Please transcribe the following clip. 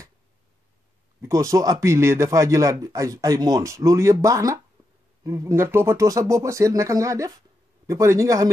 Because soo appealee, dafaa jëlaat ay months. Loolu yëpp baax na nga toppatoo sa boppa, seet naka ngaa def. Ba pare ñi nga xam.